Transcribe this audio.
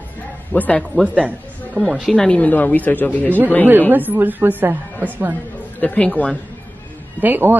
What's that? What's that? Come on, she's not even doing research over here. She playing games. What's that? What's one? The pink one. They all.